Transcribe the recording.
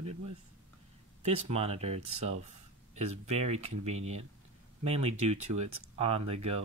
With. This monitor itself is very convenient, mainly due to its on-the-go.